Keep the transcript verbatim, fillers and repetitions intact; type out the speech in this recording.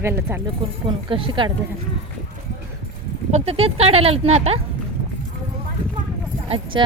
बघायला चालू कोण कोण कशी काढते. फक्त तेच काढायला आलेत ना आता. अच्छा.